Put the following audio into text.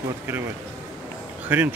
Открывать. Хрен.